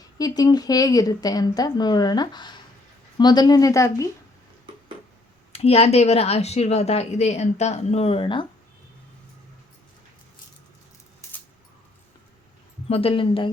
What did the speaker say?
ಈ ತಿಂಗಳು ಹೇಗಿರುತ್ತೆ ಅಂತ ನೋಡೋಣ. ಮೊದಲನೇದಾಗಿ ಯಾವ ದೇವರ ಆಶೀರ್ವಾದ ಇದೆ ಅಂತ ನೋಡೋಣ. ಮೊದಲನೇದಾಗಿ.